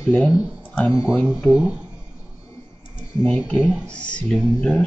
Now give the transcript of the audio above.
Plane I am going to make a cylinder.